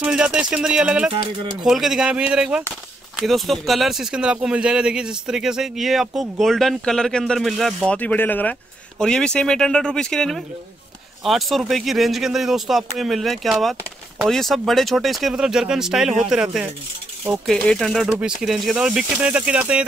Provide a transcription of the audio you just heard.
मिल जाता है इसके अंदर ये अलग अलग खोल के दिखाएं भैया जरा एक बार। ये दोस्तों कलर्स इसके अंदर आपको मिल जाएगा। देखिए जिस तरीके से ये आपको गोल्डन कलर के अंदर मिल रहा है, बहुत ही बढ़िया लग रहा है। और ये भी सेम 800 रुपीज़ की रेंज में, 800 रुपये की रेंज के अंदर ही दोस्तों आपको ये मिल रहे हैं। क्या बात। और ये सब बड़े छोटे इसके मतलब जरकन स्टाइल होते रहते हैं। ओके, 800 रुपीज़ की रेंज के अंदर। और बिक कितने तक के जाते हैं?